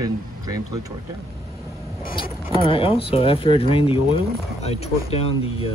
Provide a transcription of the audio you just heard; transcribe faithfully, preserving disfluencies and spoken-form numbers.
And drain plug torque down. All right, also after I drained the oil, I torqued down the uh,